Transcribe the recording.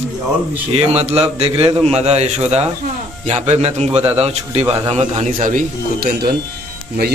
ये मतलब देख रहे हो तुम माता यशोदा। यहाँ पे मैं तुमको बताता हूँ छोटी भाषा में कहानी सारी तुरंत।